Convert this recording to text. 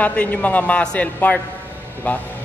Natin yung mga muscle part, di ba?